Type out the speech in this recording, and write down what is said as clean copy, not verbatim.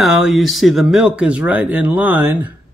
Now you see the milk is right in line.